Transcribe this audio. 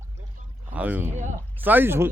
아유, 사이즈.